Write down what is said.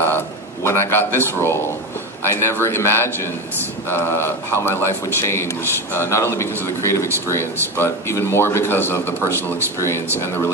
When I got this role, I never imagined how my life would change, not only because of the creative experience, but even more because of the personal experience and the